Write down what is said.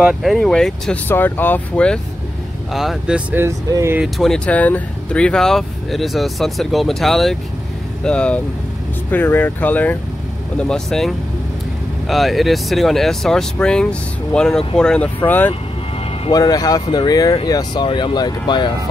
But anyway, to start off with, this is a 2010 3-valve. It is a Sunset Gold Metallic. It's a pretty rare color on the Mustang. It is sitting on SR springs, 1.25 in the front, 1.5 in the rear. Yeah, sorry, I'm like by a